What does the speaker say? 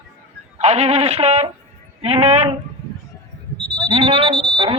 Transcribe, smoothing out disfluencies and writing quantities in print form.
Azizul Islam, Emon, Emon.